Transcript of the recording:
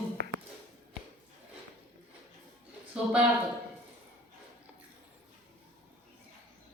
சூப்பராக இருக்கும்.